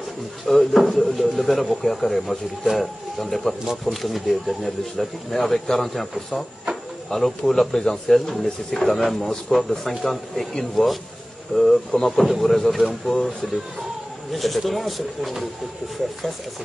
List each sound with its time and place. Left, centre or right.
0.5 s speech: centre